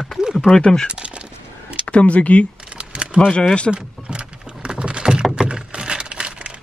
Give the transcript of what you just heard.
Aproveitamos que estamos aqui. Vai já esta.